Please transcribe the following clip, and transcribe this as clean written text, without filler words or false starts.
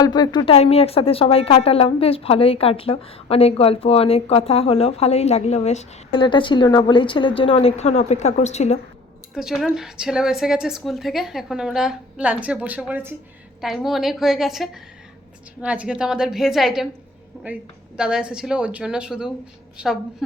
অল্প একটু টাইমই একসাথে সবাই কাটালাম, বেশ ভালোই কাটলো। অনেক গল্প অনেক কথা হলো, ভালোই লাগলো বেশ। ছেলেটা ছিল না বলেই ছেলের জন্য অনেকক্ষণ অপেক্ষা করছিল। তো চলুন, ছেলেও এসে গেছে স্কুল থেকে, এখন আমরা লাঞ্চে বসে পড়েছি। টাইমও অনেক হয়ে গেছে। আজকে তো আমাদের ভেজ আইটেম, ওই দাদা এসেছিলো, ওর জন্য শুধু সব।